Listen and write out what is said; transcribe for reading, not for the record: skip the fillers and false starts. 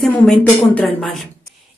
Momento contra el mal.